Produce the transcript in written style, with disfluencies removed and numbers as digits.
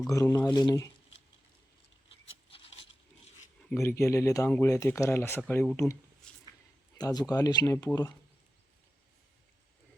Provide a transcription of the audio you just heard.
घरून आले नाही. घरी गेलेले तर आंघोळ्या ते करायला सकाळी उठून, अजून आलेच नाही पोरं.